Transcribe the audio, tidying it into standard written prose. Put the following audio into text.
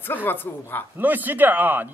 凑合凑合吧。弄细点啊。